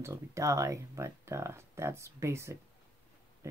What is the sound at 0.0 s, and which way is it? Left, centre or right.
Speech, right.